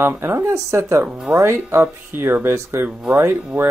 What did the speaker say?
And I'm going to set that right up here, basically right where